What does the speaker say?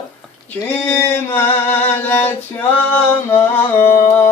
Kime dert yana.